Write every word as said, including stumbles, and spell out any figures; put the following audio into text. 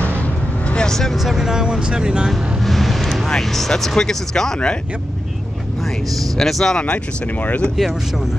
Yeah, seven seventy-nine, one seventy-nine. Nice. That's the quickest it's gone, right? Yep. Nice. And it's not on nitrous anymore, is it? Yeah, we're still on